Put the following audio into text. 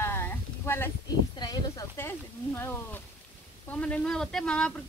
Igual a distraerlos a ustedes en un nuevo, pongámosle un nuevo tema, ¿va? Porque